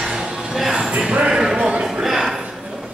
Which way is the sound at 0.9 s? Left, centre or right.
Right.